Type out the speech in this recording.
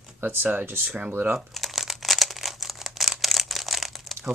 Let's just scramble it up.